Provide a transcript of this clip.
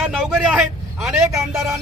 नवघरे आहेत. अनेक आमदारांनी.